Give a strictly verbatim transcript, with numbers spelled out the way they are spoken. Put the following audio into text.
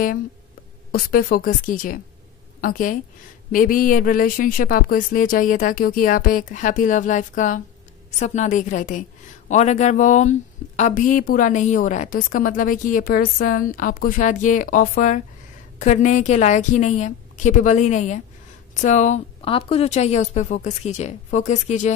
उस पर फोकस कीजिए। Okay, may be ये रिलेशनशिप आपको इसलिए चाहिए था क्योंकि आप एक happy love life का सपना देख रहे थे, और अगर वो अभी पूरा नहीं हो रहा है तो इसका मतलब है कि ये पर्सन आपको शायद ये ऑफर करने के लायक ही नहीं है, कैपेबल ही नहीं है। सो, आपको जो चाहिए उस पर फोकस कीजिए, फोकस कीजिए।